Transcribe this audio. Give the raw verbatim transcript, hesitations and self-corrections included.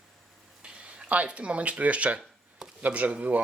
A i w tym momencie tu jeszcze dobrze by było.